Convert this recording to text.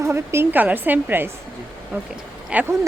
হবে pink colour, same price. Okay, এখন।